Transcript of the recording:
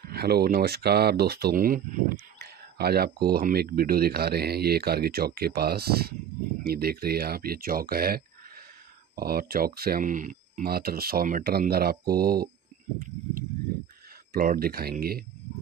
Hello नमस्कार दोस्तों, आज आपको हम एक वीडियो दिखा रहे हैं। ये कारगी चौक के पास, ये देख रहे हैं आप, ये चौक है और चौक से हम मात्र 100 मीटर अंदर आपको प्लॉट दिखाएंगे।